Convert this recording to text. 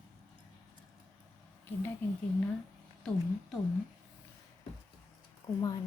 กินได้จริงๆนะ ตุ๋น กุมาร